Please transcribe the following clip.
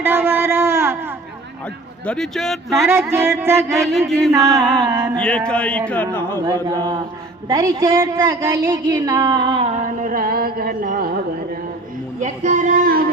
డవరా. దరి చేర్చగలిగిన ఏకైక నావరా. దరి చేర్చగలిగిన అనురాగ నావరా. ఎకరా.